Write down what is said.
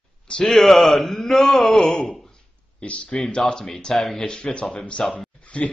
Tia, no! He screamed after me, tearing his shirt off himself.